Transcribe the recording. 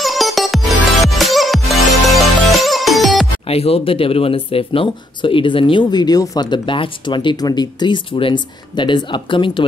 I hope that everyone is safe now. So it is a new video for the batch 2023 students, that is upcoming 12th.